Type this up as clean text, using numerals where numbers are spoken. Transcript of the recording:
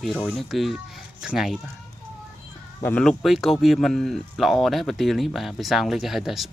នេះគឺថ្ងៃបាទ។ បាទ មិនលុបពេកក៏វាមិនល្អដែរប្រទាលនេះបាទ ភាសាអង់គ្លេសគេហៅថា